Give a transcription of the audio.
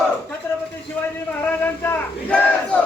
छत्रपती शिवाजी महाराजांचा.